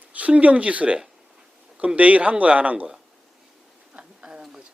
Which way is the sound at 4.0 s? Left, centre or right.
Right.